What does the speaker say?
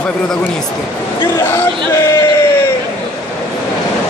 Fa i protagonisti. Grande!